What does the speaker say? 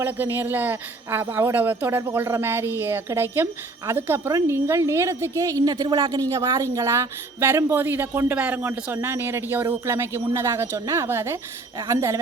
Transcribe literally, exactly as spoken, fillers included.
உங்களுக்கு நேரில் அவரோட தொடர்பு கொள்கிற மாதிரி கிடைக்கும். அதுக்கப்புறம் நீங்கள் நேரத்துக்கே இன்ன திருவிழாக்கு நீங்கள் வாரீங்களா, வரும்போது இதை கொண்டு வாருங்கன்னு சொன்னால், நேரடியாக ஒரு கிழமைக்கு முன்னதாக சொன்னால் அவள் அதை அந்த.